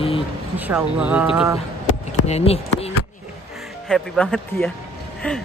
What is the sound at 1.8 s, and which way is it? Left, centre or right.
Speech, left.